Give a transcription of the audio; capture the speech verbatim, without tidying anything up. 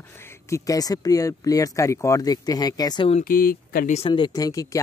कि कैसे प्लेयर्स का रिकॉर्ड देखते हैं, कैसे उनकी कंडीशन देखते हैं कि क्या।